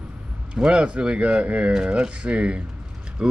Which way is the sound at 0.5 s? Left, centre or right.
Right.